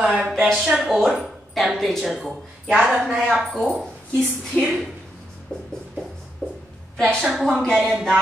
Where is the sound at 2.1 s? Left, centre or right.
Centre.